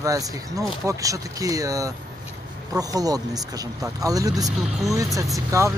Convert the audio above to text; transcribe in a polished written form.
Ну, поки що такий прохолодний, скажімо так. Але люди спілкуються, цікавляться.